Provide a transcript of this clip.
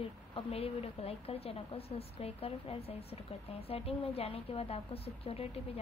और मेरी वीडियो को लाइक करें, चैनल को सब्सक्राइब करें। फ्रेंड्स, आइए शुरू करते हैं। सेटिंग में जाने के बाद आपको सिक्योरिटी पे।